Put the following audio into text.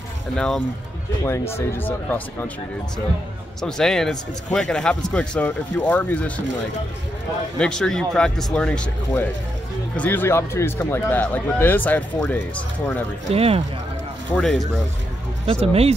And now I'm playing stages across the country, dude. So I'm saying it's quick and it happens quick. So if you are a musician, like, make sure you practice learning shit quick. Because usually opportunities come like that. Like with this, I had 4 days touring everything. Damn. 4 days, bro. That's amazing.